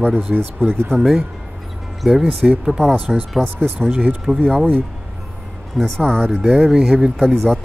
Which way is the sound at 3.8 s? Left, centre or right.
Right.